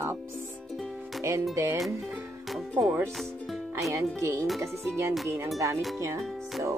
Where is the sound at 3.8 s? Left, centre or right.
Right.